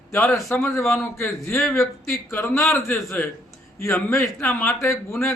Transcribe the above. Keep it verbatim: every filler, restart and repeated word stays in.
ત્યારે સમજવાનું કે જે વ્યક્તિ કરનાર જે છે એ હંમેશા માટે ગુને.